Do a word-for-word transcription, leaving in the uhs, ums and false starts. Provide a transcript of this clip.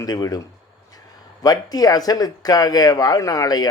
விடும். வட்டி அசலுக்காக வாழ்நாளை.